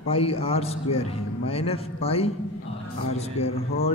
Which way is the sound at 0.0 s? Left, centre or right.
Centre.